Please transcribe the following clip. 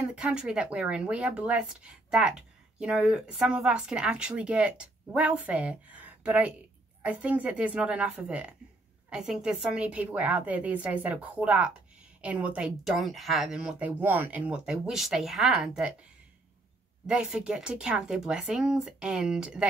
In the country that we're in, we are blessed that, you know, some of us can actually get welfare. But I think that there's not enough of it. I think there's so many people out there these days that are caught up in what they don't have and what they want and what they wish they had, that they forget to count their blessings and